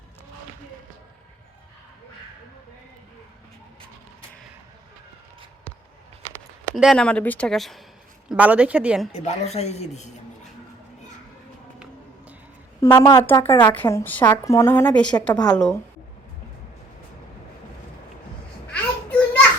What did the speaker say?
দেন আমার 20 টাকার, ভালো দেখে দিয়েন। এই ভালো সাইজে দিছি আমি। মামা টাকা রাখেন, শাক মনে হয় না বেশি একটা ভালো।